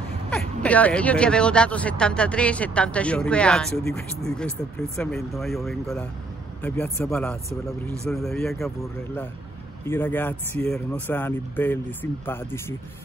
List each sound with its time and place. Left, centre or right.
0.3 s speech: centre